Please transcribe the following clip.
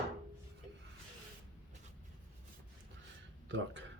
Так.